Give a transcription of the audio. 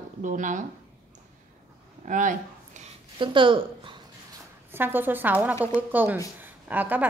Đồ nóng. Rồi, tương tự sang câu số 6 là câu cuối cùng. Các bạn.